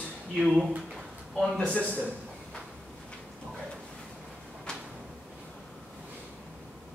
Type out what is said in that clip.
U on the system. Okay.